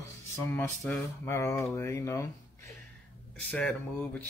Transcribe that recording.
Some of my stuff, not all of it, you know. It's sad to move, but.